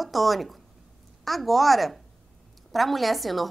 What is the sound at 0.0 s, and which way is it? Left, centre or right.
A woman's voice, centre.